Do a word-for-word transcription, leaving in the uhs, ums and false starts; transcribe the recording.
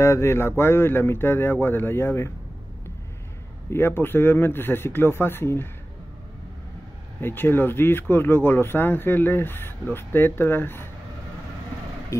Del acuario y la mitad de agua de la llave. Y ya posteriormente se cicló fácil. Eché los discos, luego los ángeles, los tetras.